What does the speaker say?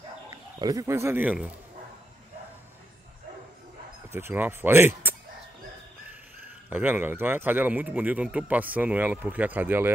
Olha que coisa linda. Vou até tirar uma foto. Ei! Tá vendo, galera? Então é uma cadela muito bonita. Eu não tô passando ela porque a cadela